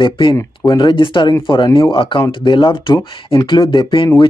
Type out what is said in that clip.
The PIN when registering for a new account. They love to include the PIN, which